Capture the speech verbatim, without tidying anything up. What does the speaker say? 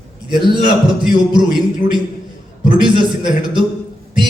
ಇದೆಲ್ಲ ಪ್ರತಿಯೊಬ್ಬರು, including producers ಇಂದ ಹಿಡಿದು.